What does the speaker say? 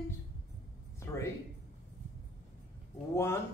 3, 1.